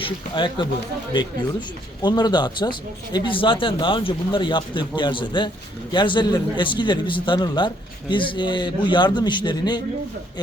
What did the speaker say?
Şık ayakkabı bekliyoruz. Onları dağıtacağız. Biz zaten daha önce bunları yaptık Gerze'de. Gerzelilerin eskileri bizi tanırlar. Biz bu yardım işlerini